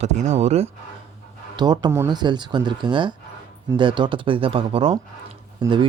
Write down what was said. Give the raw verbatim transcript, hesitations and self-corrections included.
பார்த்தீங்கன்னா ஒரு தோட்டம் ஒன்று சேல்ஸுக்கு வந்திருக்குங்க. இந்த தோட்டத்தை பற்றி தான் பார்க்க போகிறோம். இந்த.